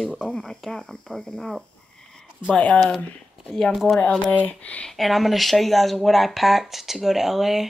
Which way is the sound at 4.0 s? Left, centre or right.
Left.